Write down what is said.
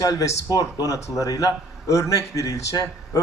Ve spor donatılarıyla örnek bir ilçe.